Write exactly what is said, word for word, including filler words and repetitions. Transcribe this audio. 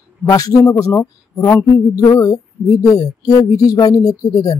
বাষট্টি নম্বর প্রশ্ন, রংপুর বিদ্রোহে বিরুদ্ধে কে ব্রিটিশ বাহিনীর নেতৃত্ব দেন?